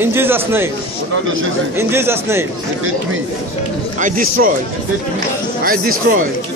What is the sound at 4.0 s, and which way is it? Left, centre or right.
Speech, right.